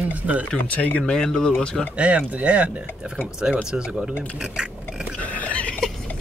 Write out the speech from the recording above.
Sådan noget. Du er en taken man, det ved du også godt. Ja, ja, men det, ja, ja. Derfor kan man stadig godt sidde så godt ud, ikke?